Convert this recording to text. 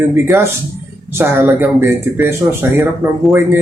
Bigas sa halagang 20 pesos. Sa hirap ng buhay ngayon.